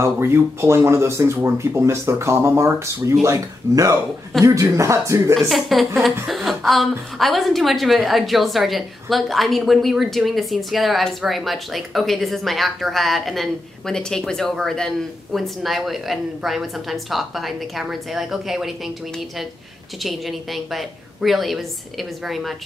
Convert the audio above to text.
Were you pulling one of those things where when people miss their comma marks, were you like, no, you do not do this? I wasn't too much of a drill sergeant. Look, I mean, when we were doing the scenes together, I was very much like, okay, this is my actor hat. And then when the take was over, then Winston and I and Brian would sometimes talk behind the camera and say like, okay, what do you think? Do we need to change anything? But really, it was very much.